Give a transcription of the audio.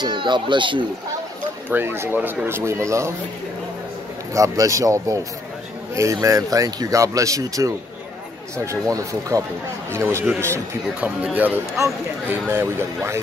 God bless you. Praise the Lord. Let's go this way, my love. God bless y'all both. Amen. Thank you. God bless you too. Such a wonderful couple. You know, it's good to see people coming together. Oh, yeah. Amen. We got white.